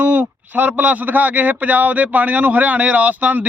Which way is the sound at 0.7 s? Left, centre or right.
Right.